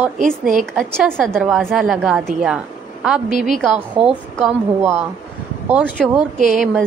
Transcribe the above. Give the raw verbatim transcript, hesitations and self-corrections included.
और इसने एक अच्छा सा दरवाज़ा लगा दिया। अब बीबी का खौफ कम हुआ और शोहर के।